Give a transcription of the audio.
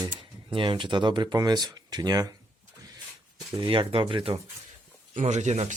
Nie wiem, czy to dobry pomysł, czy nie. Jak dobry, to możecie napisać.